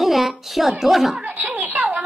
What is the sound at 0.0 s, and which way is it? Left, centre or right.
A woman's voice, centre.